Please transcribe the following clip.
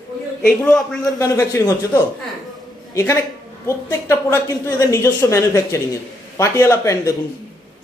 এইগুলো আপনাদের ম্যানুফ্যাকচারিং হচ্ছে তো? হ্যাঁ। এখানে প্রত্যেকটা প্রোডাক্ট কিন্তু এদের নিজস্ব ম্যানুফ্যাকচারিং এর। পাটিয়ালা প্যান্ট দেখুন।